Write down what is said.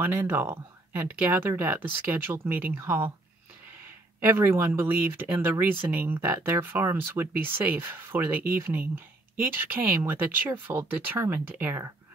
One and all, and gathered at the scheduled meeting hall. Everyone believed in the reasoning that their farms would be safe for the evening. Each came with a cheerful, determined air.